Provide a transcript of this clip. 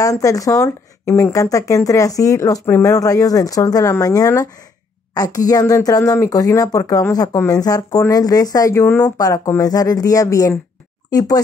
Encanta el sol y me encanta que entre así los primeros rayos del sol de la mañana. Aquí ya ando entrando a mi cocina porque vamos a comenzar con el desayuno para comenzar el día bien. Y pues